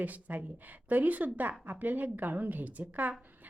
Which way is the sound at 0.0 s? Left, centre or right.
Right.